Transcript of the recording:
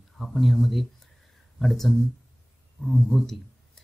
हा पण यामध्ये अडचण होती.